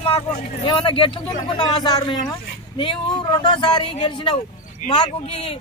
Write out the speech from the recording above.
మాకు ఏమన్నా గెట్లు దున్నుకున్నావా సార్ మేము? నీవు రెండోసారి గెలిచినావు, మాకు.